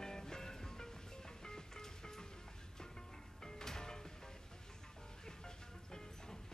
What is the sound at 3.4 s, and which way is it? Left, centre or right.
Music, centre.